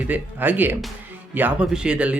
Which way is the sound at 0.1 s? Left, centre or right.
Centre.